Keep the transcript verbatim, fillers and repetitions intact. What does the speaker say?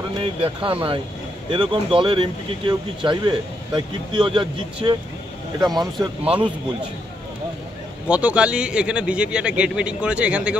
নেই, দেখা নাই, এরকম দলের এমপিকে কেউ কি চাইবে? তাই কীর্তি আজাদ জিতছে, এটা মানুষের মানুষ বলছে। গতকালই এখানে বিজেপি একটা গেট মিটিং করেছে, এখান থেকে।